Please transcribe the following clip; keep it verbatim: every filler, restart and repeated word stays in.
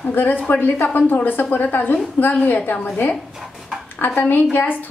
गरज पडली तर आपण थोडंसं परत अजून घालूया त्यामध्ये. आता मी गॅस.